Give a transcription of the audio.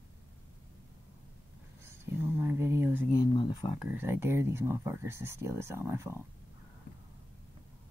Steal my videos again, motherfuckers. I dare these motherfuckers to steal this on my phone.